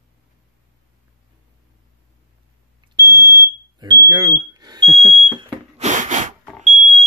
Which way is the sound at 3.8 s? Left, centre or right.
Centre.